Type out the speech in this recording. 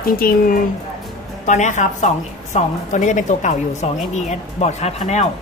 จริงๆ ตอนนี้ครับ2 ตัวนี้จะเป็นตัวเก่าอยู่ 2 NE Broadcast Panel.